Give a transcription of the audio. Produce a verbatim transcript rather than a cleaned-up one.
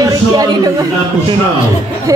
Nelson Lapusao.